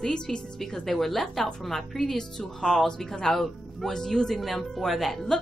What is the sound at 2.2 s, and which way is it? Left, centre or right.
Speech, left.